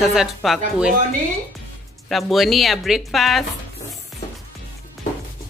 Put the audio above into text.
Sasa tupakue rabuoni ya breakfast.